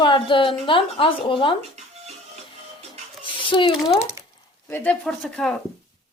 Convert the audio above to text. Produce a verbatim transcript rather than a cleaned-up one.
Bardağından az olan suyumu ve de portakal.